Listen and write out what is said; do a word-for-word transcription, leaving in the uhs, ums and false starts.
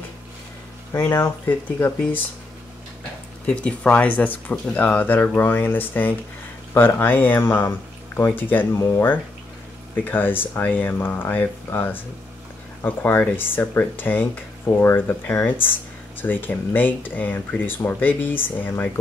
Right now, fifty guppies, fifty fries that's uh, that are growing in this tank. But I am um, going to get more because I am uh, I have uh, acquired a separate tank for the parents so they can mate and produce more babies. And my goal